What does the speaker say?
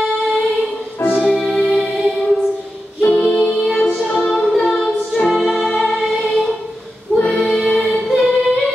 He had shown them strength with.